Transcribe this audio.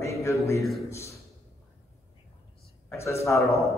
Being good leaders. Actually, that's not at all.